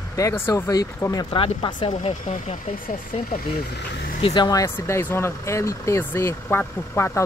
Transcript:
Pega seu veículo como entrada e parcela o restante em até 60 vezes. Se quiser uma S10 Zona LTZ 4x4.